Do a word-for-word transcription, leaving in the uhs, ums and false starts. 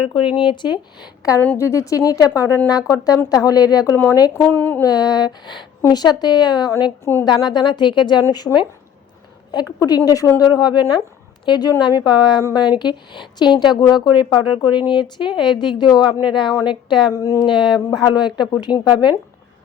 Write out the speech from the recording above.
করে নিয়েছি, কারণ যদি চিনিটা পাউডার না করতাম তাহলে এরকম অনেকক্ষণ মিশাতে অনেক দানা দানা থেকে যায়, অনেক সময় এক পুডিংটা সুন্দর হবে না। এর জন্য আমি মানে কি চিনিটা গুঁড়ো করে পাউডার করে নিয়েছি। এদিক দিয়েও আপনারা অনেকটা ভালো একটা পুডিং পাবেন।